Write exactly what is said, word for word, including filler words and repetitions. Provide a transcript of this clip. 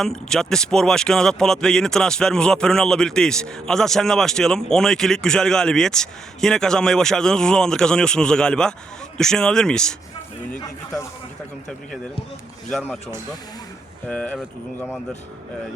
Caddespor Başkanı Azat Polat ve yeni transfer Muzaffer Ünal'la birlikteyiz. Azat, senle başlayalım. ona ikilik güzel galibiyet. Yine kazanmayı başardınız. Uzun zamandır kazanıyorsunuz da galiba. Düşünen alabilir miyiz? Öncelikle iki, tak, iki takımı tebrik ederim. Güzel maç oldu. Ee, evet uzun zamandır e,